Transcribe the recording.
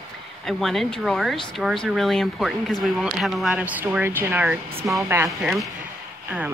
I wanted drawers. Drawers are really important because we won't have a lot of storage in our small bathroom.